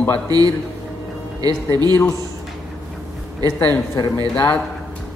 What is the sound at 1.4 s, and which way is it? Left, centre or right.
Speech, right.